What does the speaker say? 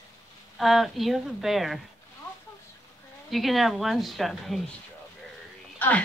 You have a bear. You can have one strawberry.